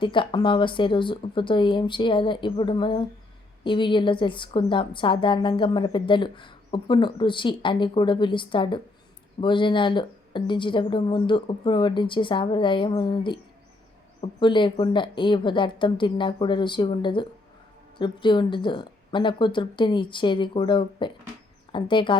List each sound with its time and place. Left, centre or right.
0.0 s a woman's voice: left